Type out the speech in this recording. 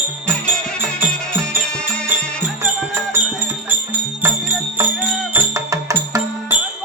ஆண்டவன் அருளை பெற்று அகிலத்திலே.